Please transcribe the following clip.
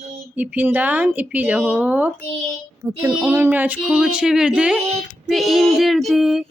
İpinden ipiyle hop. Bakın Onur Miraç kolu çevirdi ve indirdi.